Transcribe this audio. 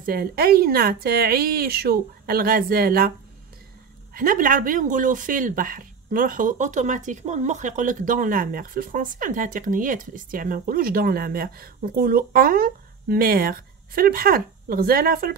أين تعيش الغزالة؟ إحنا بالعربية نقولوا في البحر، نروحوا automatiquement المخ يقول لك dans la mer. في الفرنسي عندها تقنيات في الاستعمال، ما نقولوش dans la mer، نقولوا en mer، في البحر، الغزالة في.